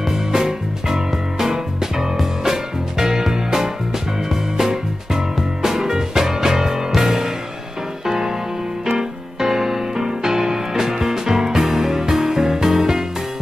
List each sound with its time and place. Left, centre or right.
0.1 s music: centre
4.3 s music: centre
8.8 s music: centre